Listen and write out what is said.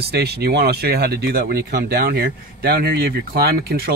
Station you want. I'll show you how to do that when you come down here. Down here you have your climate control.